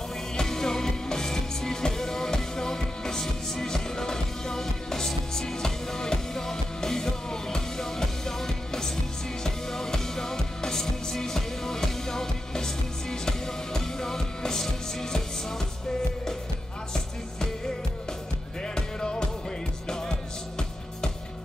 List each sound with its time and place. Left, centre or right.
0.4 s music: centre
18.6 s music: centre